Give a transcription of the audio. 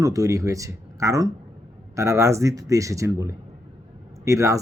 তৈরি হয়েছে, কারণ তারা রাজনীতিতে এসেছেন বলে। এই।